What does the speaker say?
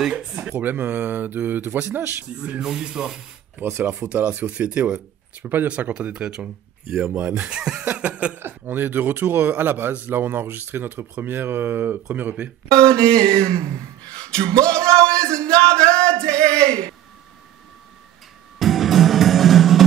Problème de voisinage. C'est une longue histoire. Ouais, c'est la faute à la société, ouais. Tu peux pas dire ça quand t'as des dreads, Jean. Yeah, man. On est de retour à la base, là où on a enregistré notre première EP. Tomorrow is another day.